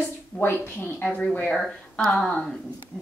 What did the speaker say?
Just white paint everywhere.